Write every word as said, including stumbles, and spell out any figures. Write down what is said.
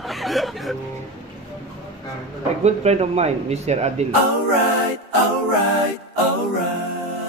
A good friend of mine, Mister Adil. Alright, alright, alright.